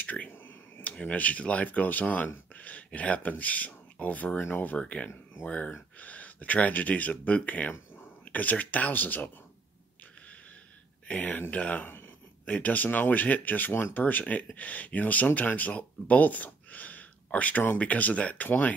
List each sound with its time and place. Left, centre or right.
0.0 s a sound: left
0.3 s a sound: left
0.8 s speech: left
4.4 s speech: left
4.7 s speech: left
5.1 s speech: left
5.9 s speech: left
11.1 s speech: left
11.8 s a sound: left
12.4 s speech: left